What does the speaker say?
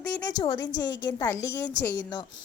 ചോദ്യം ചെയ്യുകയും തല്ലുകയും ചെയ്യുന്നു.